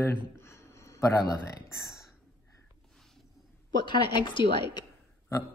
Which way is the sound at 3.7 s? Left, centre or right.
Left.